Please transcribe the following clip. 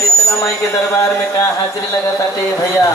शीतला माई के दरबार में का हाजिरी लगाताटे भैया।